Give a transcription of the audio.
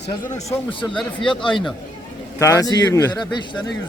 Sezonun son mısırları fiyat aynı. Tanesi 20 lira. 5 tane 100.